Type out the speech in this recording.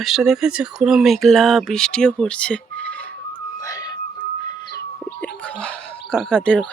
আকাশটা দেখেছো, পুরো মেঘলা, বৃষ্টিও পড়ছে। দেখো কাকাদের।